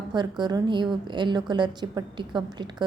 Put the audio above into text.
वापर करून ही येलो कलरची पट्टी कंप्लीट.